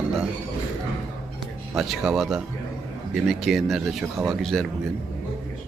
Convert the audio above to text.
Açık havada yemek yiyenler de çok, hava güzel bugün.